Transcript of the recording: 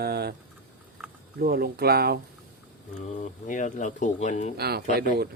รั่วลง ground อืมนี่เราถูกมัน อ้าวไฟดูด